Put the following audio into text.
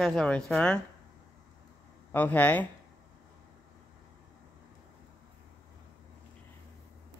Here's a return. Okay.